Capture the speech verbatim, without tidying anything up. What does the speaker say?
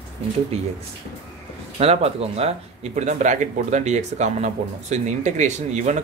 Into dx. நல்லா பார்த்துக்கோங்க, இப்படி தான் ப்ராக்கெட் போட்டு தான் டிஎக்ஸ் காமனாக போடணும். ஸோ இந்த இன்டெகிரேஷன் இவனுக்கும்.